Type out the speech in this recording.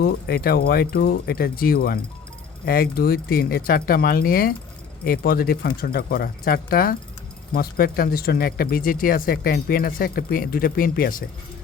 এটা Y2, এটা G1, 1 2 3, এই চারটা মাল নিয়ে এই পজিটিভ ফাংশনটা করা। চারটা মসফেট ট্রানজিস্টর নিয়ে, একটা বিজেটি আছে, একটা এনপিএন আছে, দুইটা পিএনপি আছে।